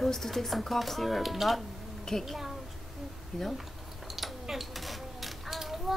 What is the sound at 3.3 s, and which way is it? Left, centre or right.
Speech, centre.